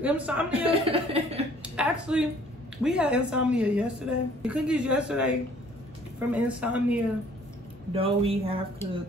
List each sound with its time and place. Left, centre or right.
0.0 s a woman's voice: centre
0.5 s speech: centre
1.6 s a woman's voice: centre
6.3 s a woman's voice: centre
7.9 s speech: centre
8.8 s speech: centre